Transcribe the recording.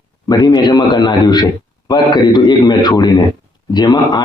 બધી મેચોમાં કરી નાખ્યું છે. વાત કરીએ તો એક મેચ છોડીને, જેમાં.